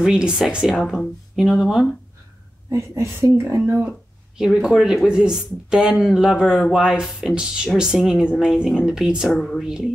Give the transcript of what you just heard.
Really sexy album. You know the one? I think I know. He recorded it with his then lover wife, and her singing is amazing, and the beats are really